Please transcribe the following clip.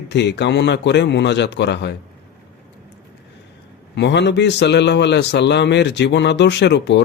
কামনা করে মোনাজাত করা হয়। মহানবী সাল্লাল্লাহু আলাইহি সাল্লামের জীবন আদর্শের ওপর।